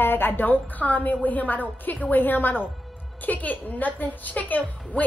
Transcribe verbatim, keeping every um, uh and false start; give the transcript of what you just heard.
I don't comment with him. I don't kick it with him. I don't kick it nothing chicken with.